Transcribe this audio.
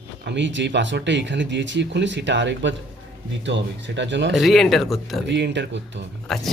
আমি যেই পাসওয়ার্ডটা এখানে দিয়েছি এক্ষুনি, সেটা আরেকবার দিতে হবে, সেটার জন্য রি এন্টার করতে হবে। রি এন্টার করতে হবে। আচ্ছা।